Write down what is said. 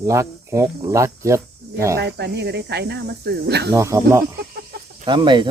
หลัก 6 หลัก 7 เลี้ยงหลายปานนี้ก็ได้ขายนามาซื้อ เนาะครับเนาะ สามใบ